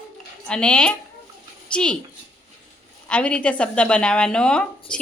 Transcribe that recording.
અને ચી. આવી રીતે શબ્દ બનાવવાનો છે.